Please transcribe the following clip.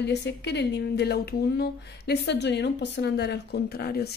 Foglie secche dell'autunno, le stagioni non possono andare al contrario.